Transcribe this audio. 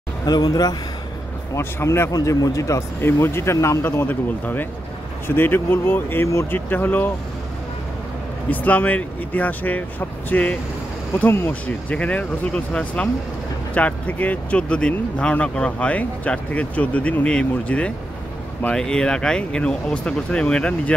Hello বন্ধুরা, আমার সামনে এখন যে মসজিদটা আছে এই মসজিদটার নামটা তোমাদেরকে বলতে হবে। শুধু এটুকু বলবো, এই মসজিদটা হলো ইসলামের ইতিহাসে সবচেয়ে প্রথম মসজিদ, যেখানে রসুল সাল্লাল্লাহু আলাইহি ওয়াসাল্লাম 4 থেকে 14 দিন ধারণা করা হয়, 4 থেকে 14 দিন উনি এই মসজিদে বা এই এলাকায় এখানে অবস্থান করছেন এবং এটা নিজে।